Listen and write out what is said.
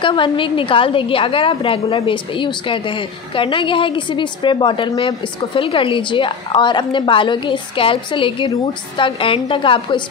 का 1 वीक निकाल देगी अगर आप रेगुलर बेस पे यूज़ करते हैं। करना क्या है, किसी भी स्प्रे बॉटल में इसको फिल कर लीजिए और अपने बालों के स्कैल्प से लेके रूट्स तक, एंड तक आपको।